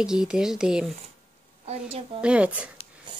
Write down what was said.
Giydirdim. Önce bu. Evet.